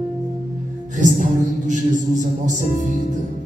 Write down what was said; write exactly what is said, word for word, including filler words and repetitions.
Restaurando, Jesus, a nossa vida.